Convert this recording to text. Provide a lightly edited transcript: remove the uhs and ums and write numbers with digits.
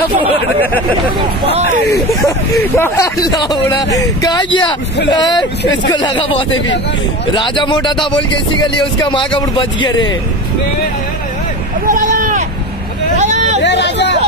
कहाँ गया? इसको लगा बहुत है भी। राजा मोटा था बोल के इसी के लिए उसका माँ का बच गया रे। राजा।